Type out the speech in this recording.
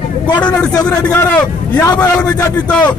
కోటంరెడ్డి శ్రీధర్ రెడ్డి గారు 50,000 మెజార్టీతో.